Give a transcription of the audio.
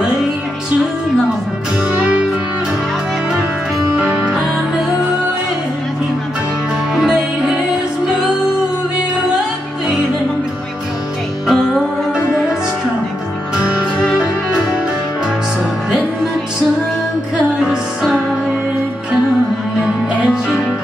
Way too long. I knew when he made his move, you were feeling oh that strong. So I bit my tongue 'cause I saw it coming as you.